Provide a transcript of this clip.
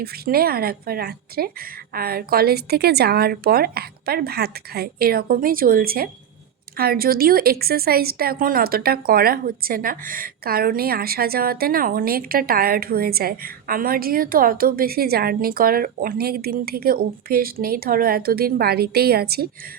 টিফিনে আর একবার রাত্রে, আর কলেজ থেকে যাওয়ার পর একবার ভাত খাই, এরকমই চলছে। আর যদিও এক্সারসাইজটা এখন অতটা করা হচ্ছে না, কারণ এই আসা যাওয়াতে না অনেকটা টায়ার্ড হয়ে যায়। আমার যেহেতু অত বেশি জার্নি করার অনেক দিন থেকে অভ্যেস নেই, ধরো এতদিন বাড়িতেই আছি।